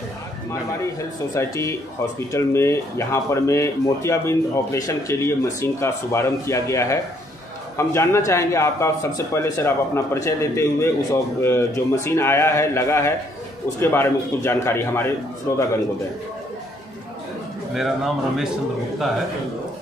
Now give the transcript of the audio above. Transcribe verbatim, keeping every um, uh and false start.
Marwari health society hospital में यहाँ पर में मोतियाबिंद ऑपरेशन के लिए मशीन का शुभारंभ किया गया है। हम जानना चाहेंगे आपका सबसे पहले सर आप अपना परिचय देते हुए उस जो मशीन आया है, लगा है, उसके बारे में कुछ जानकारी हमारे श्रोतागण को दें। मेरा नाम रमेश चंद्र गुप्ता है।